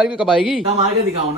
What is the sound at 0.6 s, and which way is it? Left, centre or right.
Speech, right.